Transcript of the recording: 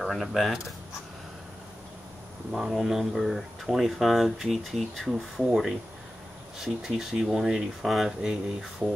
In the back. Model number 25 GT240 CTC 185 AA4.